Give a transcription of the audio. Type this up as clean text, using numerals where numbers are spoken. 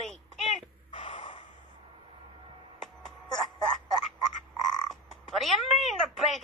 What do you mean the bank?